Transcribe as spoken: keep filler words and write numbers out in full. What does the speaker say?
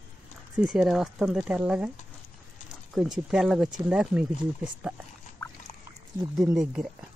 చూసారా వస్తుంది తెల్లగా, కొంచెం తెల్లగా వచ్చిందాక మీకు చూపిస్తా. దుద్దిన దగ్గర.